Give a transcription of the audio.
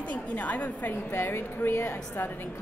I think, I have a fairly varied career. I started in